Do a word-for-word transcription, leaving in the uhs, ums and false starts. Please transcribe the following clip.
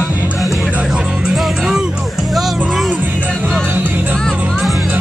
The roof! The roof!